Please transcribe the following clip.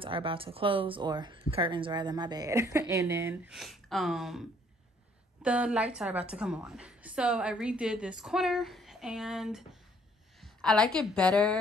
Are about to close, or curtains rather, my bad. And then the lights are about to come on. So I redid this corner and I like it better.